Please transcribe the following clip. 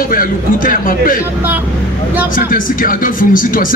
Ya lokuta ya mabe. C'est ainsi que Adolphe Muzito.